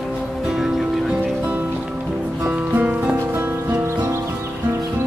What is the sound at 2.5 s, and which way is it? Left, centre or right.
Music, right.